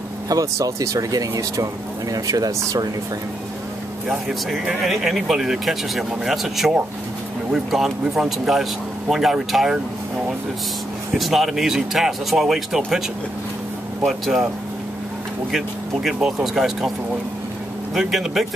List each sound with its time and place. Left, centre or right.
0.3 s speech: right
4.7 s speech: centre
11.1 s speech: centre
14.0 s speech: centre
15.5 s speech: centre
17.9 s speech: centre